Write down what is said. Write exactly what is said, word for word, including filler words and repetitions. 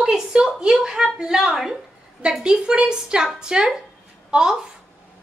Okay, so you have learned the different structure of.